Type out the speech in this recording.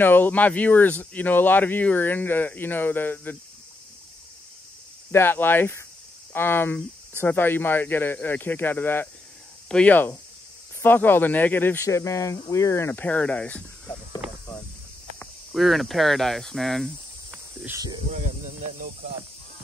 My viewers, a lot of you are into, you know, that life. So I thought you might get a kick out of that. But yo, fuck all the negative shit, man. We are in a paradise. Having so much fun. We are in a paradise, man. This shit. We're not gonna let no cops.